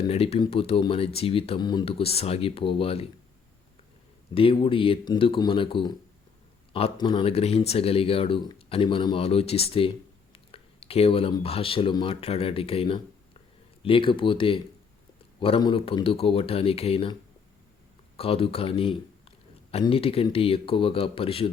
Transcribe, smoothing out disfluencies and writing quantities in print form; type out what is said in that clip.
నడిపింపుతో మన జీవితం ముందుకు సాగిపోవాలి. దేవుడు ఎందుకు మనకు ఆత్మను అనుగ్రహించగలిగాడు అని మనం ఆలోచిస్తే, కేవలం భాషలు మాట్లాడటానికైనా లేకపోతే వరములు పొందుకోవటానికైనా కాదు, కానీ అన్నిటికంటే ఎక్కువగా పరిశుద్ధ.